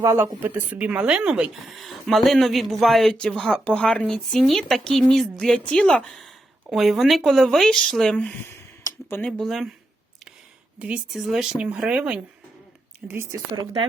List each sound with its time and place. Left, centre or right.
0.0 s a woman's voice: right; by 1.5 s centre
1.7 s a woman's voice: centre
9.4 s speech: centre
10.8 s speech: centre
11.1 s a woman's voice: centre; by 13.2 s right